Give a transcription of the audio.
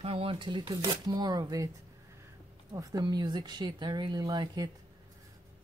I want a little bit more of it, of the music sheet. I really like it.